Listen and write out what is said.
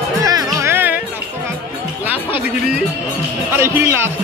Last এইখিনি আৰু এইখিনি লাষ্ট।